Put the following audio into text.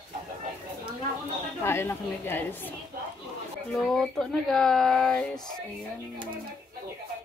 Kain na kami, guys. Luto na, guys. Ayan.